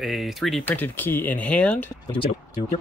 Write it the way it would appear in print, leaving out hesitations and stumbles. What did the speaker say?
A 3D printed key in hand.